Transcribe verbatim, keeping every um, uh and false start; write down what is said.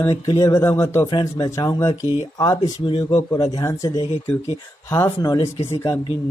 में क्लियर बताऊंगा। तो फ्रेंड्स, मैं चाहूँगा कि आप इस वीडियो को पूरा ध्यान से देखें, क्योंकि हाफ नॉलेज किसी काम की।